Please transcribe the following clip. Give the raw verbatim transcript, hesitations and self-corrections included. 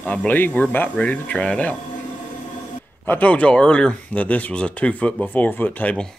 I believe we're about ready to try it out. I told y'all earlier that this was a two foot by four foot table.